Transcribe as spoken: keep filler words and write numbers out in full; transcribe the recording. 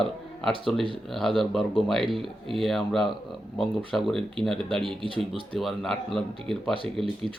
আটচল্লিশ হাজার বর্গ মাইল ইয়ে আমরা বঙ্গোপসাগরের কিনারে দাঁড়িয়ে কিছুই বুঝতে পারি না, আটলান্টিকের পাশে গেলে কিছু।